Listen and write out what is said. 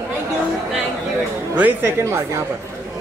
Rohit second mark यहाँ पर।